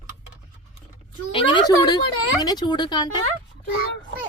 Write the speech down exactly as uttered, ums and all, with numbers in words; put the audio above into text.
എങ്ങനെ ചൂട്, എങ്ങനെ ചൂട് കാണട്ടെ.